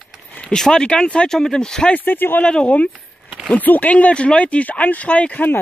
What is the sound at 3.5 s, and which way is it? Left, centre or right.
Speech, left.